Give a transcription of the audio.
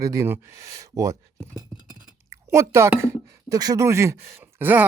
Середину. От. От так. Так що, друзі, загально.